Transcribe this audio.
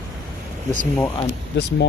This morning.